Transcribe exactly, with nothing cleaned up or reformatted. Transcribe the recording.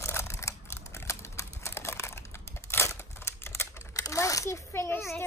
Once you've finished